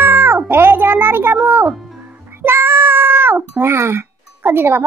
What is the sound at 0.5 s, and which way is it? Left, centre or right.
Music, right.